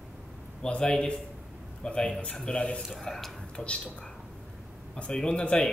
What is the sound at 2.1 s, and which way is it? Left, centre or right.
Speech, centre.